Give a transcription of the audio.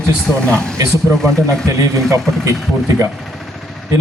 ఆలోచిస్తూ ఉన్నా. యేసుప్రభు అంటే నాకు తెలియదు ఇంకప్పటికి పూర్తిగా.